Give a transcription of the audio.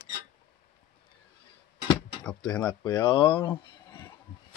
밥도 해놨고요.